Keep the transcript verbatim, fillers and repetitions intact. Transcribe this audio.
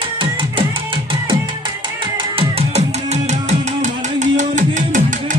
அன்னதானம் வழங்கியோருக்கு.